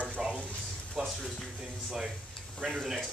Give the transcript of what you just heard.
Problems. Clusters do things like render the next